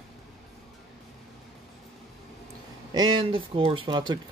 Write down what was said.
And of course, when I took the